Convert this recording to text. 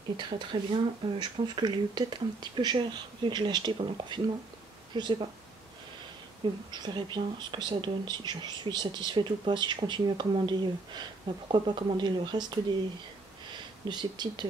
Est très très bien. Je pense que je l'ai eu peut-être un petit peu cher vu que je l'ai acheté pendant le confinement. Je sais pas. Mais bon, je verrai bien ce que ça donne, si je suis satisfaite ou pas, si je continue à commander, pourquoi pas commander le reste de ces petites.